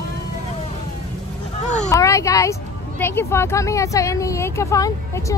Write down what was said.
All right, guys. Thank you for coming and in the Fun. Make sure.